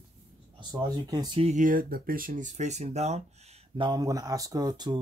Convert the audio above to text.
So as you can see here, the patient is facing down. Now I'm going to ask her to